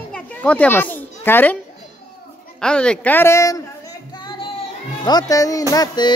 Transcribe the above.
¿Cómo te llamas? ¿Karen? Ándale, Karen. No te dilates.